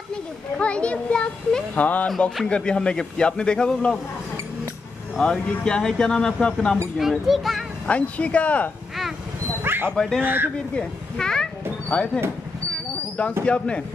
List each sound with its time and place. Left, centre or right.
0.6 s a man's voice: centre
2.0 s a man's voice: centre
5.2 s a man's voice: centre
7.0 s a child's voice: centre
7.8 s speech: centre
9.6 s dog: right
9.9 s a man's voice: centre
10.2 s speech: right
10.8 s a man's voice: centre
13.5 s a man's voice: centre